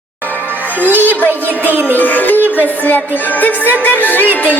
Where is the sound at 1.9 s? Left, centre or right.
Left.